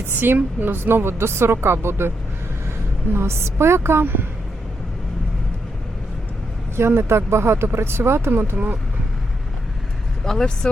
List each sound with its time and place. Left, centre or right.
0.2 s a woman's voice: right
6.7 s a woman's voice: right
8.5 s speech: right
10.2 s speech: centre